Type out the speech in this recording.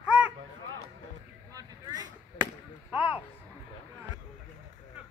Ball.